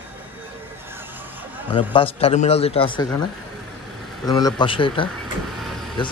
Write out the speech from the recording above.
মানে bus terminal যেটা আছে এখানে, টার্মিনালের পাশে এটা, ঠিক আছে।